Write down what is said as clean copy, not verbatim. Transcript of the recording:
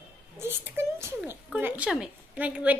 Just కొంచెమే. కొంచెమే. నాకు.